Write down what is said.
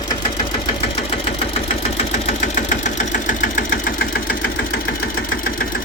(no speech)